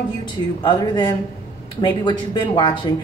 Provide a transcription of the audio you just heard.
YouTube other than maybe what you've been watching.